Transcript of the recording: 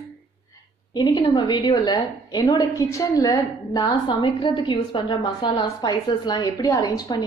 இன்னைக்கு நம்ம வீடியோல என்னோட கிச்சன்ல நான் சமைக்கிறதுக்கு யூஸ் பண்ற மசாலா ஸ்பைசஸ்லாம் எப்படி அரேஞ்ச் பண்ணி